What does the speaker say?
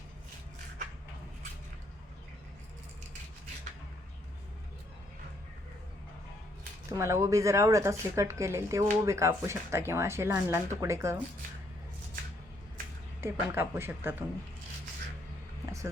तुम्हाला उभी जर आवडत असली कट केलेली ते उभे कापू शकता किंवा असे लहान लहान तुकडे करून ते पण कापू शकता तुम्ही. असं.